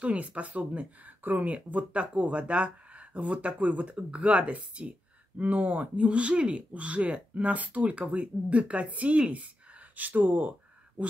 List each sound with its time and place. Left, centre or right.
0.0 s speech: right